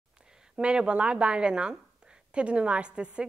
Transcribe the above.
Merhabalar, ben Renan. TED Üniversitesi.